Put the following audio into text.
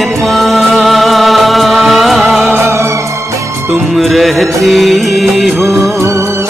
पास तुम रहती हो।